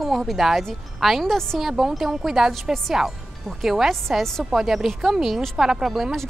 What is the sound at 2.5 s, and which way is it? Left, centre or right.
Speech, centre.